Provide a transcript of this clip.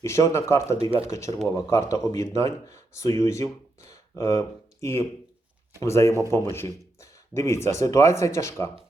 І ще одна карта, дев'ятка червова, карта об'єднань, союзів і взаємопомочі. Дивіться, ситуація тяжка.